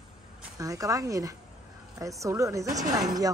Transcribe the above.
Đấy, các bác nhìn này. Đấy, số lượng thì rất là nhiều.